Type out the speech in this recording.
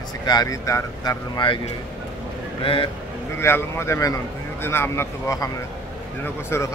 Si kaar yi tardement yeeg yooyu, mais mbiru Yàlla moo demee noonu. Toujours dina am natt boo xam ne dina ko sërëx.